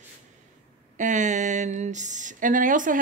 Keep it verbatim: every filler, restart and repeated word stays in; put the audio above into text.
And, and then I also